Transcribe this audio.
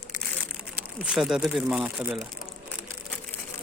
3 ədədi 1 manata belə.